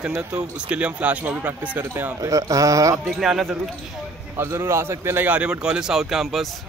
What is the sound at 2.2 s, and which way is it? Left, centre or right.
Speech, right.